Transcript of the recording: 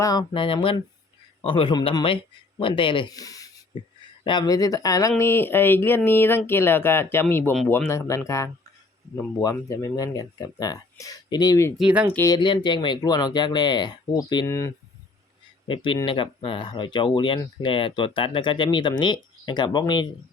ล่าน่าจะเหมือน อ๋อไปหลุมดำไหมเหมือนแต่เลย นะครับวิธีหลังนี้ไอ้เหรียญนี้สังเกตแล้วก็จะมีบวมๆนะครับด้านข้าง บวมๆจะไม่เหมือนกันครับทีนี้วิธีสังเกตเหรียญแจงไม่กลัวนอกจากแร่หูปิน ไม่ปินนะครับรอยจอหูเหรียญแร่ตัวตัดแล้วก็จะมีตำหนินะครับบล็อกนี้